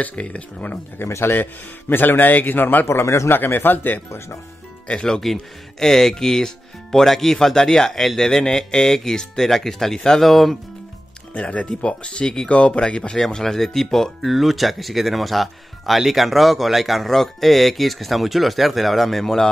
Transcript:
Que dices, pues bueno, ya que me sale una EX normal, por lo menos una que me falte. Pues no, Slowking EX. Por aquí faltaría el Dedenne EX Tera Cristalizado, de las de tipo psíquico. Por aquí pasaríamos a las de tipo lucha, que sí que tenemos a Lycanroc o Lycanroc EX, que está muy chulo este arte, la verdad me mola.